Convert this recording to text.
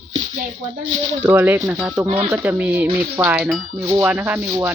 ใหญ่กว่าตั้งเยอะเลย ตัวเล็กนะคะ ตรงโน้นก็จะมีควายนะ มีวัวนะคะ มีวัว